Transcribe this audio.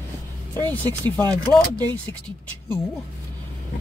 365 vlog day 62.